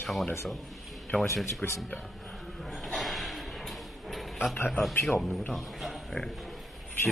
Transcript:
병원에서 병원신을 찍고 있습니다. 피가 없는구나. 네.